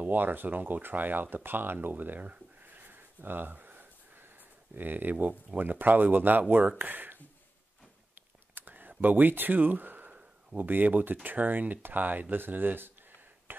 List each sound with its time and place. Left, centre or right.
0.0 s speech: right
8.1 s computer keyboard: right
10.6 s speech: right
13.5 s whispering: right